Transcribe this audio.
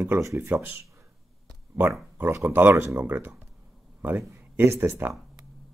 Con los flip-flops. Bueno, con los contadores en concreto, ¿vale? Este estado.